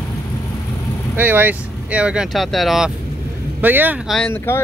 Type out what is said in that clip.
Anyways, yeah, we're gonna top that off. But yeah, I in the car.